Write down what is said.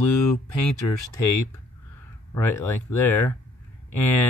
Blue painter's tape right like there. And